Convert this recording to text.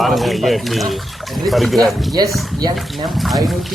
பாருங்க ஐயா எப்படி பறிக்கிறார். SNM.